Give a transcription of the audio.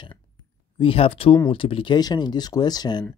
We have two multiplication in this question.